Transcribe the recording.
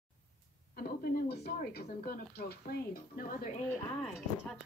I'm opening with sorry because I'm gonna proclaim no other AI can touch.